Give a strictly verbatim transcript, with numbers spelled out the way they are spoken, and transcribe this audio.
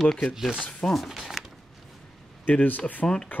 Look at this font. It is a font called